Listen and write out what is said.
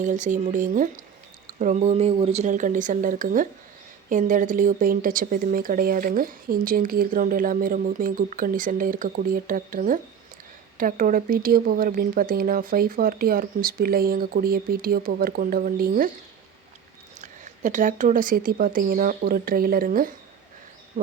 செய்ய முடியுங்க. ரொம்பவுமே ஒரிஜினல் கண்டிஷனில் இருக்குங்க. எந்த இடத்துலையும் பெயிண்ட் டச்சப் எதுவுமே கிடையாதுங்க. இன்ஜின், கீர் கிரவுண்ட் எல்லாமே ரொம்பவுமே குட் கண்டிஷனில் இருக்கக்கூடிய டிராக்டருங்க. டிராக்டரோட பிடிஓ பவர் அப்படின்னு பார்த்தீங்கன்னா 540 ஆர்பிஎம் ஸ்பீடில் இயங்கக்கூடிய பிடிஓ பவர் கொண்ட வண்டிங்க. இந்த டிராக்டரோட சேர்த்தி பார்த்தீங்கன்னா ஒரு ட்ரெய்லருங்க.